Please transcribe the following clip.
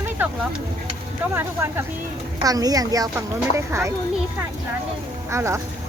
ไม่ตกหรอก ก็มาทุกวันค่ะพี่ ฝั่งนี้อย่างเดียวฝั่งนู้นไม่ได้ขาย ร้านนู้นมีค่ะอีกร้านหนึ่ง เอาเหรอ?